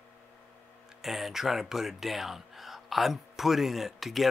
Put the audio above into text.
and trying to put it down. I'm putting it together.